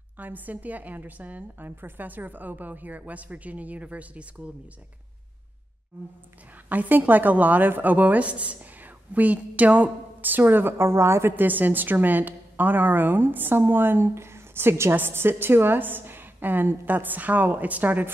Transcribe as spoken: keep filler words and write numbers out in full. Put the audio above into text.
I'm Cynthia Anderson. I'm professor of oboe here at West Virginia University School of Music. I think, like a lot of oboists, we don't sort of arrive at this instrument on our own. Someone suggests it to us, and that's how it started.